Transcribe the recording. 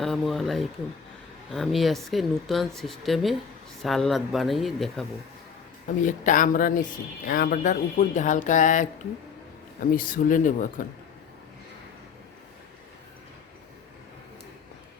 আসসালামু আলাইকুম। আমি আজকে নূতন সিস্টেমে সালাদ বানিয়ে দেখাবো। আমি একটা আমড়া নিছি, আমড়াটার উপর দিয়ে হালকা একটু আমি ছুলে নেব এখন।